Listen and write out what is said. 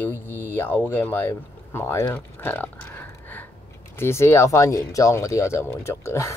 易有嘅咪買咯，係啦。至少有翻原裝嗰啲我就滿足㗎啦。